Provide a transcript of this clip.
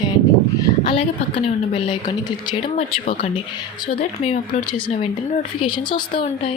చేయండి. అలాగే పక్కనే ఉన్న బెల్ ఐకాన్ని క్లిక్ చేయడం మర్చిపోకండి. సో that మేము అప్లోడ్ చేసిన వెంటనే నోటిఫికేషన్స్ వస్తూ ఉంటాయి.